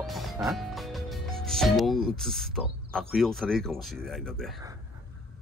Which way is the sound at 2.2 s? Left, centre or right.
Centre.